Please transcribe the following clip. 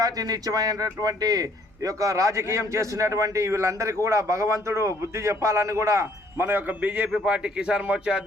నీచమైనటువంటి యొక్క రాజకీయం చేస్తున్నటువంటి వీళ్ళందరికీ కూడా భగవంతుడు బుద్ధి చెప్పాలని కూడా మన యొక్క బీజేపీ పార్టీ కిసాన్ మోర్చా.